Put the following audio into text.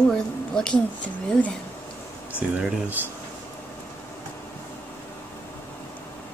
We're looking through them. See, there it is.